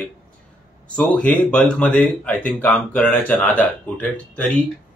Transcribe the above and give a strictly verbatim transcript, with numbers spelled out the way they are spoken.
सो हे बल्कमध्ये I think काम करण्याच्या नादात कुठेतरी.